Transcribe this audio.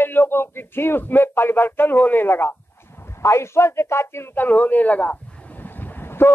लोगों की थी उसमें परिवर्तन होने लगा, ऐश्वर्य का चिंतन होने लगा। तो।